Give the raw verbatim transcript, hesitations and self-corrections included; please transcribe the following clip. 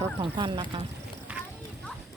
รถของท่านนะคะ